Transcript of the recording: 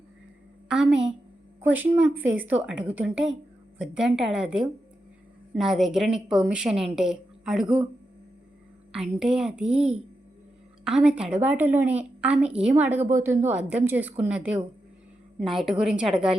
ఆమె question mark ఫేస్తో అడుగుతుంటే వద్దంటాడా దేవ్? నా దగ్గర నీకు పర్మిషన్ ఏంటే, అడుగు. అంటే అది ఆమె తడబాటులోనే ఆమె ఏం అడగబోతుందో అర్థం చేసుకున్న దేవ్, నైట్ గురించి అడగాలి.